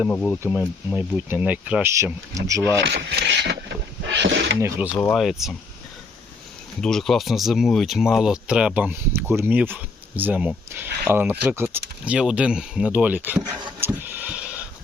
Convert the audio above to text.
Вулики майбутнє. Найкраще бджола в них розвивається. Дуже класно зимують, мало треба кормів в зиму. Але, наприклад, є один недолік.